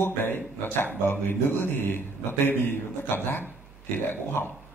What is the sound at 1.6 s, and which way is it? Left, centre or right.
Speech, left.